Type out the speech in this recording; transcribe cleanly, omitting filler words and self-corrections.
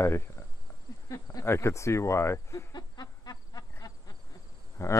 I could see why. All